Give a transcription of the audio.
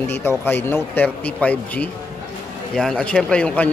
Dito kay Note 30 5G. Yan. At syempre yung kanyang